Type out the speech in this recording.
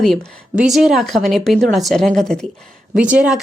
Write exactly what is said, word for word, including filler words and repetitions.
വിജയരാഘവനെ പിന്തുണച്ച് രംഗത്തെത്തി. വിജയരാഘവ.